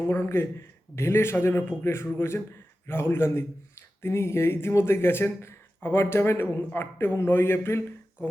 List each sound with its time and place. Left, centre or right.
0.1 s speech: left